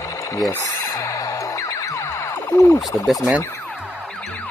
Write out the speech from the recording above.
Yes. It's the best, man.